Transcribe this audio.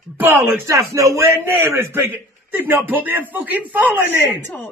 Bollocks, that's nowhere near as big. They've not put their fucking fallen in. Shut up.